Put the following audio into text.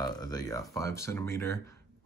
The 5 centimeter.